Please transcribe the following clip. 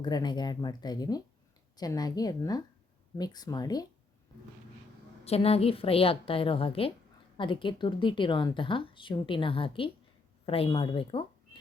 ಒಗ್ಗರಣೆಗೆ ಆ್ಯಡ್ ಮಾಡ್ತಾಯಿದ್ದೀನಿ. ಚೆನ್ನಾಗಿ ಅದನ್ನು ಮಿಕ್ಸ್ ಮಾಡಿ ಚೆನ್ನಾಗಿ ಫ್ರೈ ಆಗ್ತಾಯಿರೋ ಹಾಗೆ ಅದಕ್ಕೆ ತುರಿದಿಟ್ಟಿರೋ ಅಂತಹ ಶುಂಠಿನ ಹಾಕಿ ಫ್ರೈ ಮಾಡಬೇಕು.